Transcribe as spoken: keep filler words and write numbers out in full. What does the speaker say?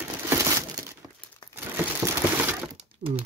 Ừ.